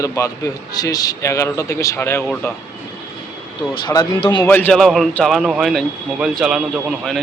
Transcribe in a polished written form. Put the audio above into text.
বাজবে হচ্ছে 11টা থেকে 11:30। তো সারাদিন তো মোবাইল চালানো হয় নাই, মোবাইল চালানো যখন হয় নাই।